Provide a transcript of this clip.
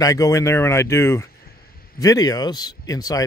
I go in there and I do videos inside.